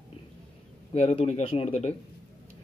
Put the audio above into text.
വേറെ തുണി കഷ്ണം എടുത്തിട്ട്.